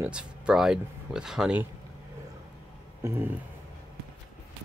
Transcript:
It's fried with honey.